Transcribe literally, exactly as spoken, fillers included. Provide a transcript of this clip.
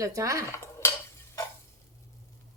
แล้วจ้า